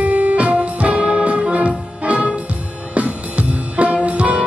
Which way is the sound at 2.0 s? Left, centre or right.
Right.